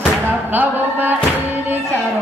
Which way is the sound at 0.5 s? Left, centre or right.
Right.